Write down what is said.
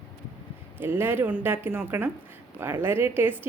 എല്ലാവരും ഉണ്ടാക്കി നോക്കണം, വളരെ ടേസ്റ്റി.